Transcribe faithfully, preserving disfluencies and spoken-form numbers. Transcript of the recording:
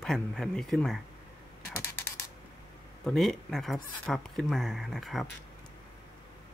แผ่นแผ่นนี้ขึ้นมาครับ ตัวนี้นะครับพับขึ้นมานะครับ